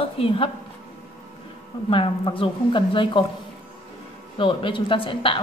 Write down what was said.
Khi hấp mà mặc dù không cần dây cột. Rồi bây giờ chúng ta sẽ tạo.